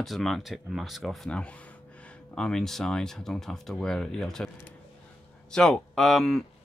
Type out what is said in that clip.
It doesn't matter, take the mask off now. I'm inside, I don't have to wear it. So,